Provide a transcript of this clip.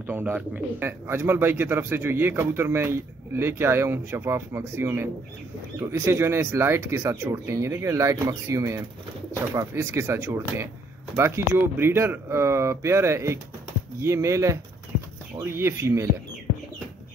हूँ डार्क में। अजमल भाई की तरफ से जो ये कबूतर मैं लेके आया हूँ शफाफ मक्सियों में, तो इसे जो है ना इस लाइट के साथ छोड़ते हैं। ये देखिए लाइट मक्सियों में है शफाफ, इसके साथ छोड़ते हैं। बाकी जो ब्रीडर पेयर है, एक ये मेल है और ये फीमेल है।